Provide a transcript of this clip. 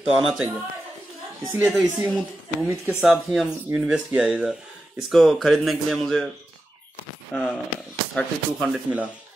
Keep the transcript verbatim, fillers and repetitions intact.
तो आना चाहिए। इसीलिए तो इसी उम्मीद उम्मीद के साथ ही हम इन्वेस्ट किया है इधर। इसको खरीदने के लिए मुझे thirty two hundred मिला।